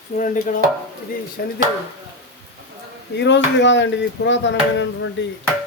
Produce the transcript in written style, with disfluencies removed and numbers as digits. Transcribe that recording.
చూడండి ఇక్కడ ఇది శనిదేవుడు. ఈ రోజుది కాదండి, ఇది పురాతనమైనటువంటి.